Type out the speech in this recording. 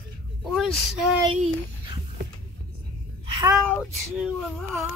Or say how to.